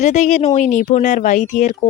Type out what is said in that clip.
இருதய நோய் நிபுணர் வைத்தியர்.